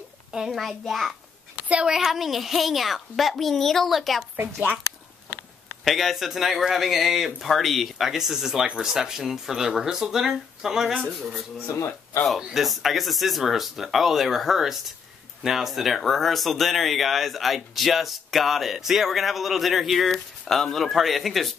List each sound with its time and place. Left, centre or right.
0.5 s speech: centre
1.6 s a sound: right
1.9 s speech: centre
5.9 s speech: centre
8.1 s speech: centre
12.5 s speech: centre